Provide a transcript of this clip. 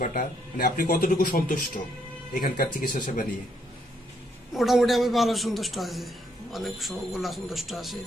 মানে আপনি কতটুকু সন্তুষ্ট এখানকার চিকিৎসা সেবা নিয়ে? মোটামুটি আমি ভালো সন্তুষ্ট আছি, অনেক সবগুলা সন্তুষ্ট আছি।